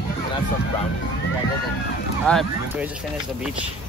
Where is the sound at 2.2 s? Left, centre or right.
Centre.